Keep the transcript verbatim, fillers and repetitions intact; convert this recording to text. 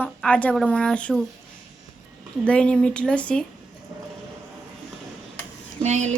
આજે આપણે બનાવશું દહીંની મીઠી લસ્સી. મેં અહીંયા.